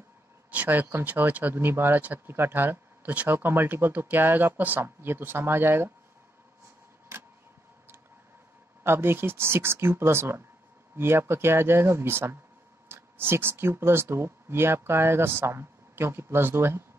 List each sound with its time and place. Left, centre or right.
0.5 s speech: right
8.8 s speech: right